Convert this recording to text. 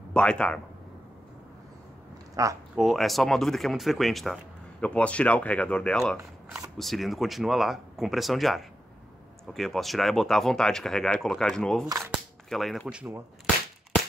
Baita arma. Ah, é só uma dúvida que é muito frequente, tá? Eu posso tirar o carregador dela, o cilindro continua lá com pressão de ar. Ok? Eu posso tirar e botar à vontade, carregar e colocar de novo, que ela ainda continua.